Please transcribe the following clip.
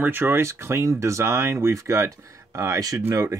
Choice, clean design. We've got, I should note